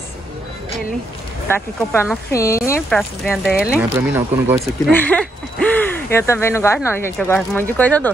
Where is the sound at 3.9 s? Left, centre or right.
Centre.